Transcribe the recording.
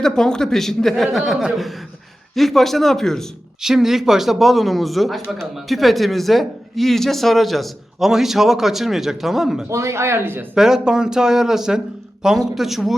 De Pamuk da peşinde. Nereden alacağım? İlk başta ne yapıyoruz? Şimdi ilk başta balonumuzu Aç bakalım ben. pipetimize iyice saracağız. Ama hiç hava kaçırmayacak, tamam mı? Onu ayarlayacağız. Berat bantı ayarla sen. Pamuk da çubuğu.